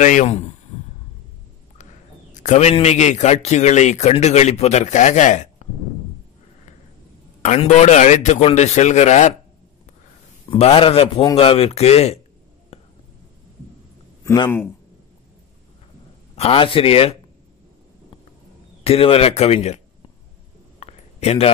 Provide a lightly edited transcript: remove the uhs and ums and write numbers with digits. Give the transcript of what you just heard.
கவின்மிகு காட்சிகளை கண்டுகளிப்பதற்காக அன்போடு அழைத்துக் கொண்டு செல்கிறார் பாரத பூங்காவிற்கு நம் ஆசிரியர் திருவர கவிஞர் என்ற.